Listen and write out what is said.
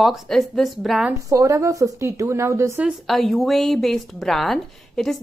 Box is this brand Forever 52. Now this is a UAE based brand. It is